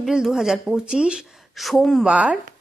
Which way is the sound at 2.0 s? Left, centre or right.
Right.